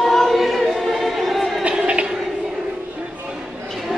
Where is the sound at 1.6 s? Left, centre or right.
Right.